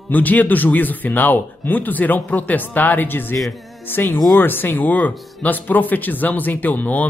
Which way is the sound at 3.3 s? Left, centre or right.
Centre.